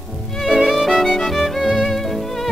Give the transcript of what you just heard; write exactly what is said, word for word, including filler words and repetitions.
(no speech)